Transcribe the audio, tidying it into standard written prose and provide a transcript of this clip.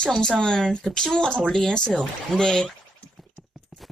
영상을 그 핑호가 다 올리긴 했어요. 근데.